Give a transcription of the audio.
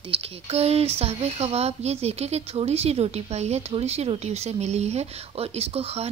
देखे। कल साहिब ख्वाब ये देखे कि थोड़ी सी रोटी पाई है, थोड़ी सी रोटी उसे मिली है और इसको खा।